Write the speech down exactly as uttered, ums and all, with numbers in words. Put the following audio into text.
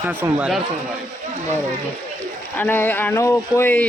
સોમવારે? દર સોમવારે. બરોબર. અને આનો કોઈ